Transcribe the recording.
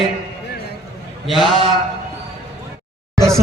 या.